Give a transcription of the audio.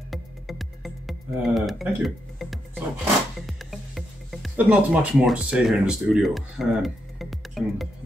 Thank you. So, but not much more to say here in the studio. Can